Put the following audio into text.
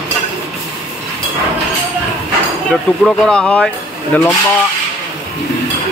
এটা টুকরো করা হয়, এটা লম্বা।